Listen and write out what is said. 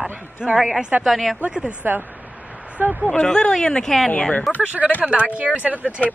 Sorry, I stepped on you. Look at this though. So cool. We're literally in the canyon. We're for sure gonna come back here. We set up the table.